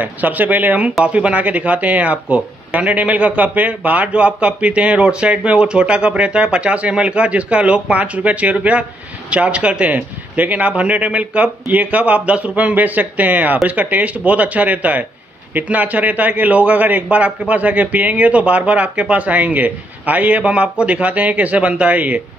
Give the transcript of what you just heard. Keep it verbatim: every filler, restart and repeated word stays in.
सबसे पहले हम कॉफ़ी बना के दिखाते हैं आपको। Hundred M L का कप है। बाहर जो आप कप पीते हैं रोड साइड में, वो छोटा कप रहता है पचास एम एल का, जिसका लोग पाँच रुपया छः रुपया चार्ज करते हैं। लेकिन आप hundred M L cup, ये कप आप दस रुपये में बेच सकते हैं आप। इसका टेस्ट बहुत अच्छा रहता है, इतना अच्छा रहता है कि लोग अगर एक बार आपके पास आके पियेंगे तो बार बार आपके पास आएंगे। आइए अब हम आपको दिखाते हैं कैसे बनता है ये।